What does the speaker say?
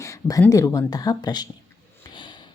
ಬಂದಿರುವಂತಹ ಪ್ರಶ್ನೆ.